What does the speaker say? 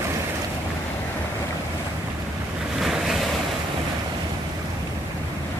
(no speech)